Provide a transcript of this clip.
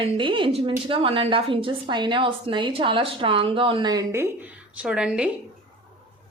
అండి. ఇంచుమించుగా 1.5 ఇంచెస్ పైనే వస్తున్నాయి. చాలా స్ట్రాంగ్గా ఉన్నాయండి. చూడండి.